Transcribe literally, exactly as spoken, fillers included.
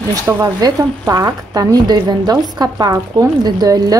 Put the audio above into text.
I shtova vetëm pak, tani do i vendos kapakun dhe do e lë.